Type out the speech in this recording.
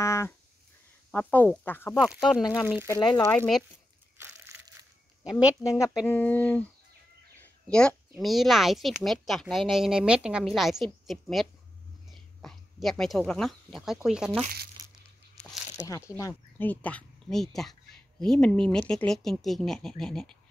มาปลูกจ้ะเขาบอกต้นนึงมีเป็นร้อยๆเม็ด เนี่ยเม็ดนึงก็เป็น เยอะมีหลายสิบเม็ดจ้ะในเม็ดนึงมีหลายสิบเม็ด ไปเรียกไม่ถูกหรอกเนาะเดี๋ยวค่อยคุยกันเนาะ ไปหาที่นั่งนี่จ้ะนี่จ้ะเฮ้ยมันมีเม็ดเล็กๆจริงๆเนี่ย